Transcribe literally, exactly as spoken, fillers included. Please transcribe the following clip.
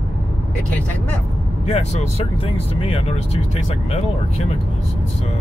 It tastes like metal. Yeah, so certain things to me, I noticed too, taste like metal or chemicals. It's uh,